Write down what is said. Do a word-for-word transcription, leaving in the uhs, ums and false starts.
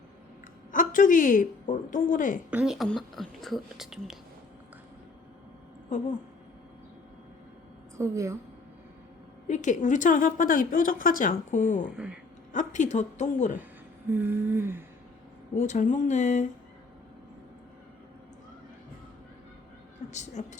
앞쪽이 동그래. 아니, 엄마, 어, 그거 좀 더. 봐봐. 그러게요. 이렇게 우리처럼 혓바닥이 뾰족하지 않고 앞이 더 동그래. 음. 오, 잘 먹네. 같이 앞.